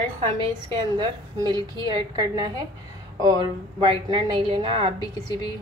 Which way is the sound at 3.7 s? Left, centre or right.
Right.